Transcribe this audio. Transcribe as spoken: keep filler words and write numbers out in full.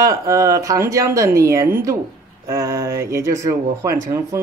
呃，糖浆的粘度，呃，也就是我换成蜂。